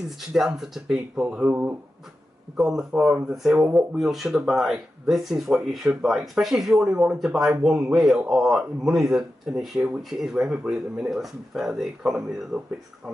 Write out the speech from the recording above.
Is the answer to people who go on the forums and say, well, what wheel should I buy? This is what you should buy, especially if you only wanted to buy one wheel or money's an issue, which it is with everybody at the minute. Let's be fair, the economy is up, it's on.